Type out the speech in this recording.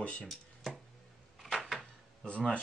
8. Значит,